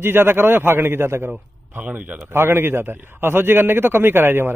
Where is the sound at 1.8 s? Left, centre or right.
Right.